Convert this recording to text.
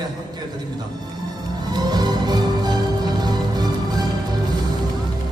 함께 드립니다.